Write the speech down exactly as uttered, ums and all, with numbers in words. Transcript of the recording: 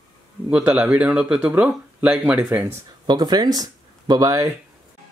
ಗೊತ್ತಲ್ಲ, ವಿಡಿಯೋ ನೋಡೋ ಪ್ರತಿಯೊಬ್ಬರು ಲೈಕ್ ಮಾಡಿ friends. Okay friends, bye.